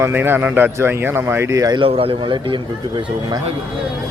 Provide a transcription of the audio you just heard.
வந்தீங்கன்னா அண்ணன்ட்ட அச்சு வாங்கிங்க. நம்ம ID I love Rajamalai TN 55 சொல்லுங்கண்ணே.